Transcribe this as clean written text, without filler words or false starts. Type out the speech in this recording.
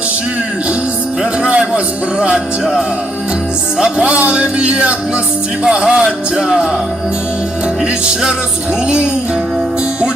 Збираймось, браття, запалим єдності багаття, і через глум.